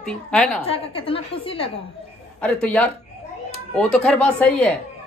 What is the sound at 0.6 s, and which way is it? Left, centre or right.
A child's voice, centre.